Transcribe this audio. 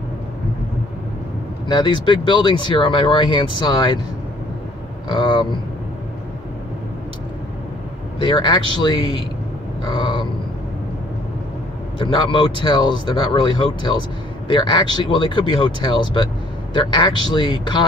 Now these big buildings here on my right-hand side, they are actually, they're not motels, they're not really hotels. They are actually, well, they could be hotels, but they're actually